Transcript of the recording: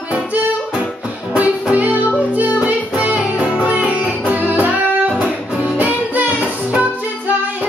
We do, we feel, we do, we feel, we do love in this structured time.